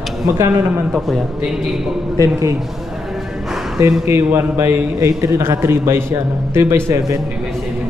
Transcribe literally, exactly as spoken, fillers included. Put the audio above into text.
Magkano naman to, kuya? ten K po. ten K. ten K one by eight, three, naka three by siya, no? three by seven. three by seven.